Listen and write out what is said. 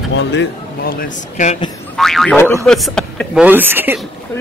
Moleskine. Moleskine.